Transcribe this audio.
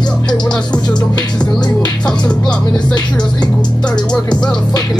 Hey, when I switch up them bitches and leave 'em. Talk to the Glock, man, they say treat us equal. 30 working better, fucking.